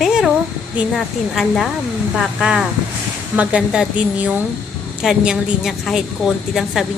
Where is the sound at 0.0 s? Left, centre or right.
Centre.